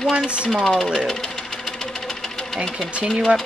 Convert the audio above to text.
One small loop and continue up